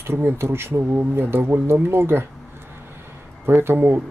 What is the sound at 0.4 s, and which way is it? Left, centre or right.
Speech, right.